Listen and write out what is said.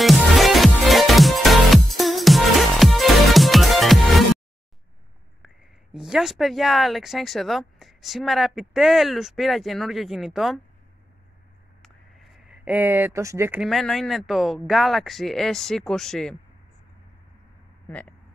Γεια σας παιδιά, Αλεξάνδρης εδώ. Σήμερα επιτέλους πήρα καινούριο κινητό. Το συγκεκριμένο είναι το Galaxy S20. Ναι.